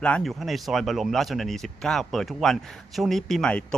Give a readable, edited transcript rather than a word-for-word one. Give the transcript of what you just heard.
ร้านอยู่ข้างในซอยบรมราชชนนี 19 เปิดทุกวัน ช่วงนี้ปีใหม่ต